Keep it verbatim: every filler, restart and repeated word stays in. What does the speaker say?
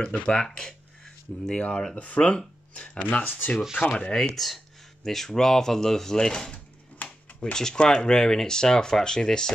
At the back than they are at the front, and that's to accommodate this rather lovely, which is quite rare in itself actually, this.